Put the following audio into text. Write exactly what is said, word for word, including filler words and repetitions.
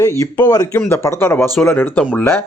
இப்போ வரைக்கும் இந்த படத்தோட வசூலை நிறுத்த முடியல.